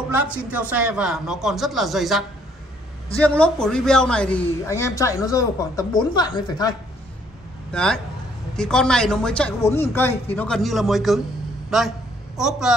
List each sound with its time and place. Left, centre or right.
0.5 s a man's voice: centre
7.7 s speech: centre